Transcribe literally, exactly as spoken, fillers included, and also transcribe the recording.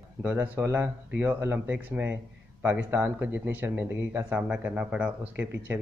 दो हज़ार सोलह रियो ओलंपिक्स में पाकिस्तान को जितनी शर्मिंदगी का सामना करना पड़ा, उसके पीछे।